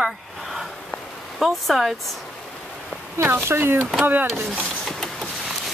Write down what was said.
Both sides. Here, I'll show you how bad it is.